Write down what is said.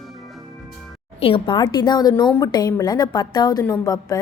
எங்கள் பாட்டி தான் வந்து நோன்பு டைமில் அந்த 10வது நோன்பு அப்போ.